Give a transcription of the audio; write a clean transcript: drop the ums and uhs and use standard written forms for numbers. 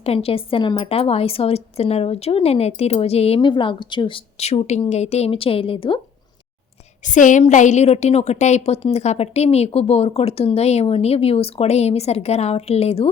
Spend చేస్తాను అనమాట. Voice over ఇస్తున్న రోజు నేనైతే ఈరోజు ఏమి వ్లాగ్ షూటింగ్ అయితే ఏమి చేయలేదు. Same daily routine ఒకటే అయిపోతుంది కాబట్టి మీకు బోర్ కొడుతుందో ఏమోని వ్యూస్ కూడా ఏమీ సరిగ్గా రావట్లేదు.